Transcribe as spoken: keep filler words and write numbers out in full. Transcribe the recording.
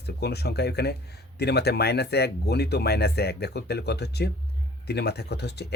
কোনো সংখ্যা এখানে তিনের মাথায় মাইনাস এক গণিত মাইনাস এক, দেখো তাহলে কত হচ্ছে? তিনের মাথায় কত হচ্ছে?